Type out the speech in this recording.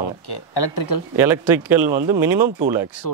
Okay. Electrical? Electrical வந்து minimum 2 lakhs.